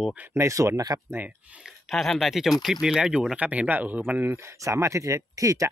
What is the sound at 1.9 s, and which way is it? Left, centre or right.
Speech, centre.